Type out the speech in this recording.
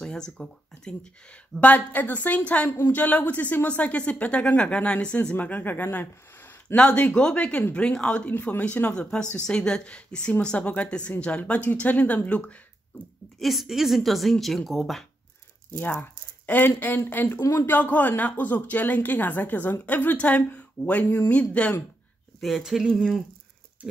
Yazi gogo, I think, but at the same time umtshela ukuthi isimo sakhe sibheda kangakanani, sinzima kangakanani. Now they go back and bring out information of the past to say that isimo sabo kade sinjalo, but you're telling them, look, izinto zinjengoba, yeah, and umuntu wakhona uzokutshela inkinga zakhe zonke. Every time when you meet them, they are telling you.